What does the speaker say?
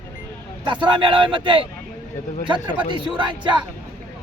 दसरा मेळाव्यामध्ये छत्रपती शिवरायांच्या.